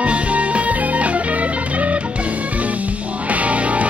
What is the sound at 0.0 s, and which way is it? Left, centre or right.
Music, right.